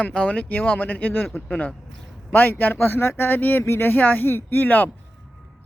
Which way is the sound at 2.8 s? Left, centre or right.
Left.